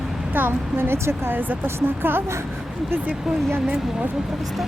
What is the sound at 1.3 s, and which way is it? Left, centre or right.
Speech, right.